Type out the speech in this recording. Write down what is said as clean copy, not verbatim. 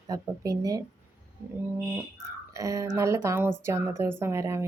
അപ്പോൾ പിന്നെ നല്ല താമസിച്ചു അന്നത്തെ ദിവസം വരാൻ.